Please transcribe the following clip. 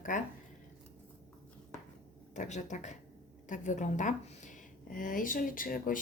Także tak wygląda. Jeżeli czegoś